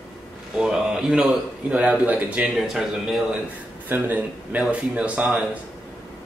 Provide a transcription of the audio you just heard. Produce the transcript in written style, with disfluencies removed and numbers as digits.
Or even though, you know, that would be like a gender in terms of male and feminine, male and female signs.